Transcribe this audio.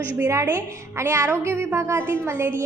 बिराडे आणि आरोग्य विभागातील मलेरिया.